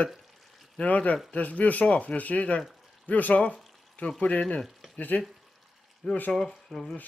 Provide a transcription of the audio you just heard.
You know that that's real soft. You see that real soft to put in there. You see, real soft. So real.